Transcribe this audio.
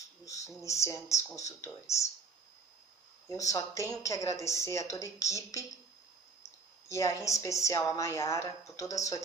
os iniciantes construtores. Eu só tenho que agradecer a toda a equipe e em especial a Maiara por toda a sua